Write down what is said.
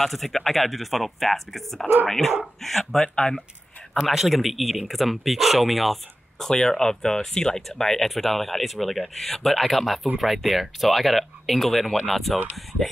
About to take the, I gotta do this photo fast because it's about to rain. But I'm actually gonna be eating because I'm be showing off Clair of the Sea Light by Edward Donald. It's really good. But I got my food right there, so I gotta angle it and whatnot. So yeah.